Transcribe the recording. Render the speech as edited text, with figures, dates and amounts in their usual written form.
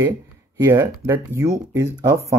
Here that u is a function.